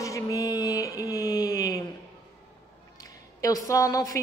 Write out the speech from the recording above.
De mim e eu só não fiz.